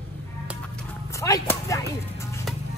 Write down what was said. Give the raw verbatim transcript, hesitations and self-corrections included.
Ê,